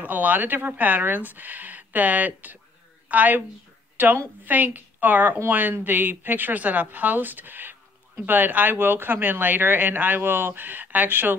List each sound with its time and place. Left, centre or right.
0.0 s a woman's voice: right
3.9 s a sound: right
4.5 s speech: right